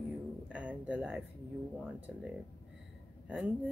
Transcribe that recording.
You and the life you want to live. And